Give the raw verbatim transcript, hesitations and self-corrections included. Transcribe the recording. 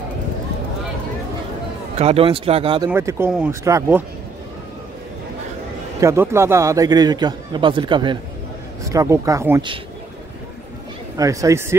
Cada um estragado, não vai ter como, estragou. Que é do outro lado da, da igreja aqui, ó, da Basílica Velha. Estragou o carro ontem. Aí, saí cedo.